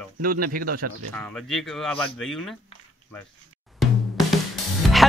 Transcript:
दूध ने फेंक दो छत पे। हाँ बस जी आबाद भई उन्हें बस।